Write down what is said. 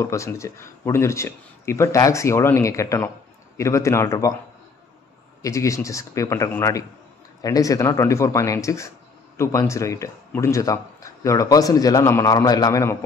4% முடிஞ்சிருச்சு. இப்போ டேக்ஸ் எவ்வளோ நீங்கள் கட்டணும்? 24 ரூபா எஜுகேஷன் செஸ்க்கு பே பண்ணுறதுக்கு முன்னாடி. ரெண்டையும் சேர்த்தனா 24.96, 2.08 முடிஞ்சதா? இதோட பர்சன்டேஜ் எல்லாம் நம்ம நார்மலாக எல்லாமே நம்ம.